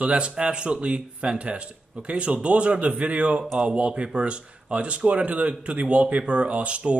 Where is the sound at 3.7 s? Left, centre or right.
Right.